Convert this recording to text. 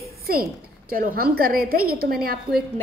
same. चलो हम कर रहे थे, ये तो मैंने आपको एक।